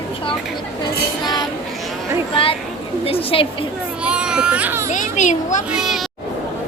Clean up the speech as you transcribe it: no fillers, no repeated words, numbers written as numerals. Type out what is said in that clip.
Chocolate croissant, but the shape is... Baby, what are you